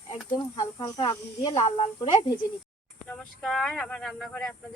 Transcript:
একদম হালকা হালকা আগুন দিয়ে লাল লাল করে ভেজে নিচ্ছি। নমস্কার, আমার রান্নাঘরে আপনাদের।